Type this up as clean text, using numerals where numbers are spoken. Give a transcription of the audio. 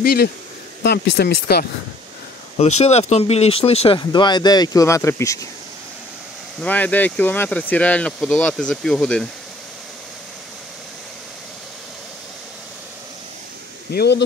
Автомобілі. Там після містка лишили автомобілі і йшли ще 2,9 км пішки. 2,9 км ці реально подолати за півгодини. Мій.